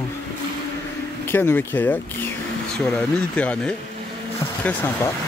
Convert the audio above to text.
Canoë-kayak sur la Méditerranée, très sympa.